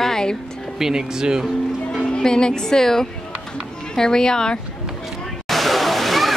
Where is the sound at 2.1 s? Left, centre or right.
Centre.